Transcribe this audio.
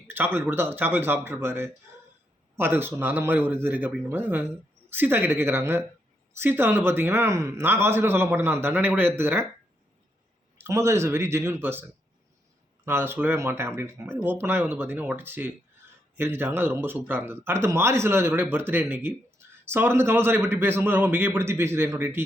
Chocolate கொடுத்தா அவர் chocolate சாப்பிட்ருப்பாரு, பார்த்துக்க சொன்னா அந்த மாதிரி ஒரு இது இருக்குது அப்படின்ற மாதிரி சீதா கிட்ட கேட்குறாங்க. சீதா வந்து பார்த்தீங்கன்னா, நான் காசிப்லாம் சொல்ல மாட்டேன், நான் தண்டனை கூட ஏற்றுக்கிறேன், Kamal sir is a very genuine person, நான் அதை சொல்லவே மாட்டேன் அப்படின்ற மாதிரி ஓப்பனாக வந்து பார்த்தீங்கன்னா உடச்சி எரிஞ்சிட்டாங்க. அது ரொம்ப சூப்பராக இருந்தது. அடுத்து மாரி செல்வராஜனுடைய பர்த்டே இன்னைக்கு. ஸோ அவர் வந்து கமல் சாரை பற்றி பேசும்போது ரொம்ப மிகைப்படுத்தி பேசுகிறேன் என்னுடைய.